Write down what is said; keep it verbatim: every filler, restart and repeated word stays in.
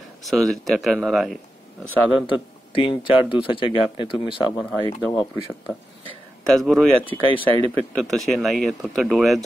सहजरित्या करणार आहे. साधारणतः तीन चार दिवसाच्या गॅपने तुम्ही साबण हा एकदा वापरू शकता. त्याचबरोबर याचे काही साईड इफेक्ट तसे नाही आहेत, फक्त डोळ्यात.